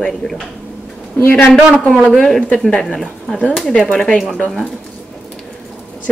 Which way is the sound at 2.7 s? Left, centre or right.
Centre.